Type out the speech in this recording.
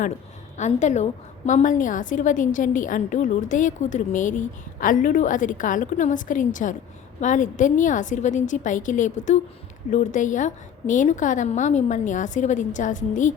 అంతలో మమ్మల్ని ఆశీర్వదించండి అంటూ లూర్దయ్య కూతురు మేరీ, అల్లుడు అతడి కాళ్ళకు నమస్కరించారు. వాళ్ళిద్దరినీ ఆశీర్వదించి పైకి లేపుతూ లూర్దయ్య, నేను కాదమ్మా మిమ్మల్ని ఆశీర్వదించాల్సింది.